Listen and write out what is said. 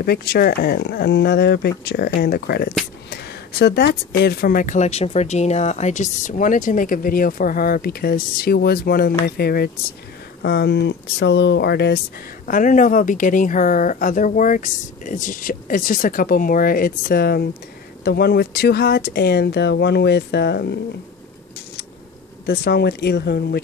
Picture and another picture and the credits. So that's it for my collection for Gina. I just wanted to make a video for her because she was one of my favorites solo artists. I don't know if I'll be getting her other works. It's just a couple more. It's the one with Too Hot and the one with the song with Ilhoon, which